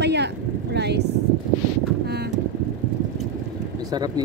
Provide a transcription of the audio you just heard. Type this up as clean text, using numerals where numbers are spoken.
Kaya rice. Ah. Ang sarap.